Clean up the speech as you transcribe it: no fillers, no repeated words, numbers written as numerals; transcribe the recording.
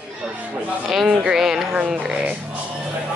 Angry and hungry.